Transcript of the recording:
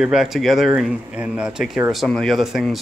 Back together and take care of some of the other things.